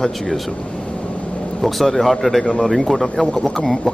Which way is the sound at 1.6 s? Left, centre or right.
Centre.